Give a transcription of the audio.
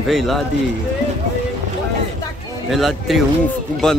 Vem lá de Triunfo com banana.